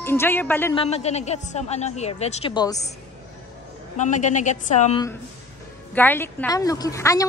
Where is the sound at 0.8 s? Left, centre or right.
Left.